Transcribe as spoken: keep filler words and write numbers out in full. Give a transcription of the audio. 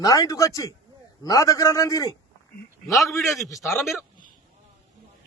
నా ఇంటికి వచ్చి నా దగ్గర నందిని నాకు వీడియో తీపిస్తారా మీరు?